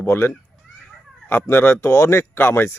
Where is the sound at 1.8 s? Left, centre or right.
Left.